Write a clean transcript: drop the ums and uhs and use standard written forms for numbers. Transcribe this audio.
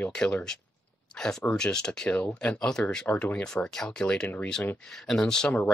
Killers have urges to kill, and others are doing it for a calculated reason, and then some are